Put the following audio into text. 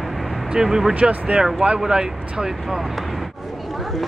Dude, we were just there. Why would I tell you? Oh.